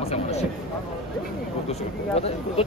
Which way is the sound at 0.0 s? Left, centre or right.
Centre.